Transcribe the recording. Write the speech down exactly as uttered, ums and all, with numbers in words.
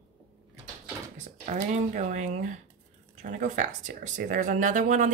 So I'm going, trying to go fast here. See, there's another one on the